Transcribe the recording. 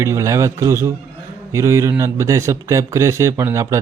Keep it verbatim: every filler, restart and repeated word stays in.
Video લાવ્યા જ કરું છું. હીરો હિરોઈનના બધાય સબસ્ક્રાઈબ કરે છે, પણ આપણા.